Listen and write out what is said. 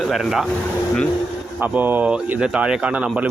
വരണ്ട. അപ്പോൾ ഇത് താഴെ കാണുന്ന നമ്പറിൽ.